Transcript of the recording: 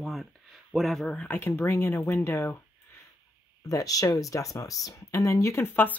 Want whatever. I can bring in a window that shows Desmos. And then you can fuss